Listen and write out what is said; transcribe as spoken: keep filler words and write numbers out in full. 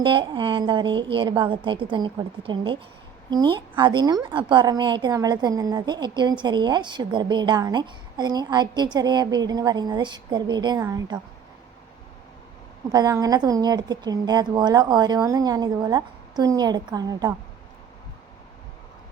എന്താ പറയുക, ഈ ഒരു ഭാഗത്തായിട്ട് തുന്നി കൊടുത്തിട്ടുണ്ട്. ഇനി അതിനും പുറമേ ആയിട്ട് നമ്മൾ തുന്നുന്നത് ഏറ്റവും ചെറിയ ഷുഗർ ബീഡാണ്. അതിന് ഏറ്റവും ചെറിയ ബീഡിന് പറയുന്നത് ഷുഗർ ബീഡ് എന്നാണ് കേട്ടോ. അപ്പോൾ അതങ്ങനെ തുന്നിയെടുത്തിട്ടുണ്ട്. അതുപോലെ ഓരോന്നും ഞാനിതുപോലെ തുന്നിയെടുക്കുകയാണ് കേട്ടോ.